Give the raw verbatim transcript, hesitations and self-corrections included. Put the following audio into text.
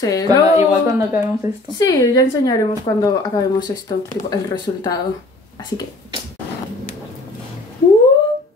Cuando- igual cuando acabemos esto. Sí, ya enseñaremos cuando acabemos esto, tipo el resultado. Así que. Uh.